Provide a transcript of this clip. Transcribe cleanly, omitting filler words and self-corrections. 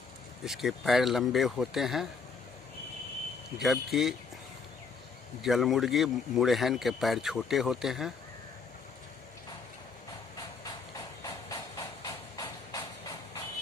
इसके पैर लंबे होते हैं, जबकि जलमुर्गी मुरहन के पैर छोटे होते हैं।